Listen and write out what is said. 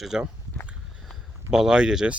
Balığa gideceğiz.